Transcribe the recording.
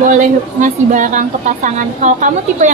Boleh ngasih barang ke pasangan. Kalau kamu tipe yang